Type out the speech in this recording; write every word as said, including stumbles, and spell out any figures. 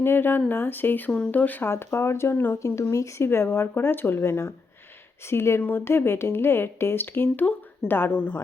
রান্না সেই সুন্দর স্বাদ পাওয়ার জন্য কিন্তু মিক্সি ব্যবহার করা চলবে না, শিলের মধ্যে বেটে নিলে এর টেস্ট কিন্তু দারুণ হয়।